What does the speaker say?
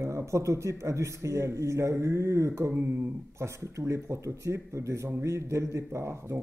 Un prototype industriel. Il a eu, comme presque tous les prototypes, des ennuis dès le départ. Donc